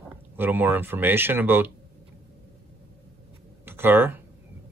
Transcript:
A little more information about the car.